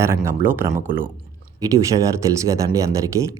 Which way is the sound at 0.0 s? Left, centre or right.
Centre.